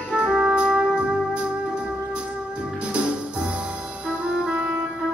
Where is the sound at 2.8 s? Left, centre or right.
Right.